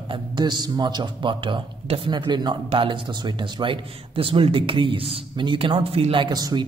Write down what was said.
And this much of butter definitely not balance the sweetness, right? This will decrease. I mean, you cannot feel like a sweet.